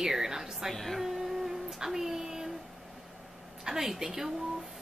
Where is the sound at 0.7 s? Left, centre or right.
Centre.